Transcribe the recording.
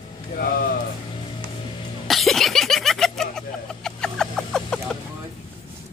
Get out.